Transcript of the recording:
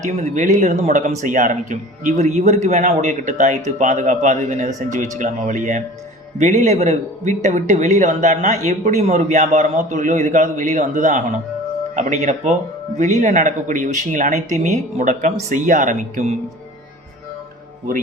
இது வெளியிலிருந்து முடக்கம் செய்ய ஆரம்பிக்கும். இவருக்கு வேணால் உடல் கிட்ட தாய்த்து பாதுகாப்பு அது இதுன்னு எதை செஞ்சு வச்சுக்கலாமா வழியை. வெளியில் இவர் வீட்டை விட்டு வெளியில் வந்தார்னா எப்படியும் ஒரு வியாபாரமோ தொழிலோ இதுக்காவது வெளியில் வந்து தான் ஆகணும். அப்படிங்கிறப்போ வெளியில் நடக்கக்கூடிய விஷயங்கள் அனைத்தையுமே முடக்கம் செய்ய ஆரம்பிக்கும். ஒரு.